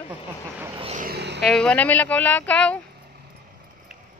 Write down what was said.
Kay wala mi lakaw-lakaw.